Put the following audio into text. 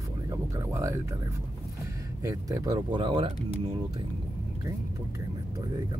Porque le voy a dar el teléfono. Pero por ahora no lo tengo, ¿ok? Porque me estoy dedicando.